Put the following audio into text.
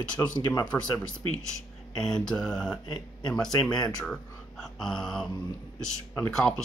Chosen to give my first ever speech, and my same manager is an accomplished.